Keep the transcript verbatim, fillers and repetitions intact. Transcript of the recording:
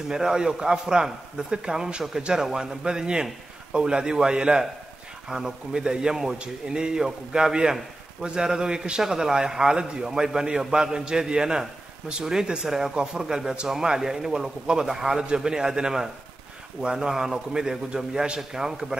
Mire ayo ka afuraan dadka kaamamsho ka jara waana badanyiin owlaadii waayelaa. Hana kumid aya muujiyay inay iyo ku gaabiyeen wasaaradooga ka shaqada lahay xaaladiyo maybaniyo baaqinjeediyana mas-uuliyiinta sare ee Koonfur Galbeed Soomaaliya in wala ku qabada xaaladiyo bani aadanama. Waano hana kumid ee guddoomiyaasha kaamamka.